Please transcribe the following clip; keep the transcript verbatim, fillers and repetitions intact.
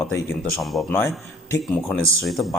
মতেই কিন্তু সম্ভব নয়। ঠিক মুখনিসৃত।